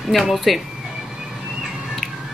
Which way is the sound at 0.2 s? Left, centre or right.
Centre.